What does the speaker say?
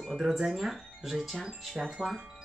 Odrodzenia, życia, światła.